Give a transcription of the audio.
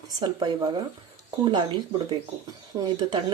ಸ್ವಲ್ಪ ಇವಾಗ ಕೂಲ್ ಆಗ್ಲಿಕ್ಕೆ ಬಿಡಬೇಕು. ಇದು ತಣ್ಣ.